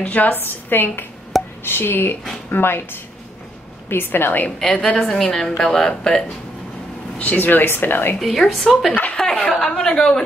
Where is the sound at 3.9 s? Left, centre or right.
Left.